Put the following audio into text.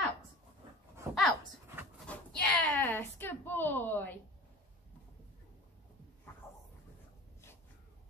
Out. Out. Yes, good boy.